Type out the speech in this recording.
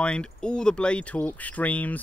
Find all the BladeTalk streams.